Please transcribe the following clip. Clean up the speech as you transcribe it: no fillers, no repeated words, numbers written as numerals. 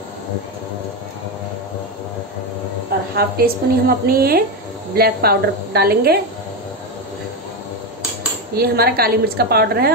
और half tea spoon ही हम अपनी ये ब्लैक पाउडर डालेंगे। ये हमारा काली मिर्च का पाउडर है।